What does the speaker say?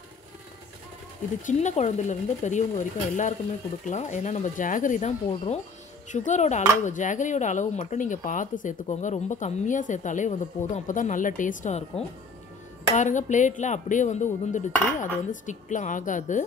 இது சின்ன குழந்தையிலேருந்து பெரியவங்க வரைக்கும் எல்லாருக்குமே கொடுக்கலாம். ஏன்னா நம்ம ஜாகரி தான் போடுறோம். சுகரோட அளவு, ஜாகரியோட அளவு மட்டும் நீங்கள் பார்த்து சேர்த்துக்கோங்க. ரொம்ப கம்மியாக சேர்த்தாலே வந்து போதும். அப்போ தான் நல்ல டேஸ்ட்டாக இருக்கும். பாருங்கள், பிளேட்டில் அப்படியே வந்து உதிர்ந்துடுச்சு. அது வந்து ஸ்டிக்லாம் ஆகாது.